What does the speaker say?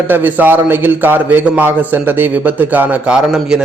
விசாரணையில் கார் வேகமாக சென்றதே விபத்துக்கான காரணம் என